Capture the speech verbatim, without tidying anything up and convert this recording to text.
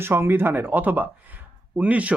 সংবিধানের অথবা উনিশশো।